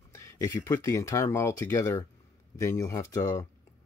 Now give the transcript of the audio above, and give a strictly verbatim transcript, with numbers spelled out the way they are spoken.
If you put the entire model together, then you'll have to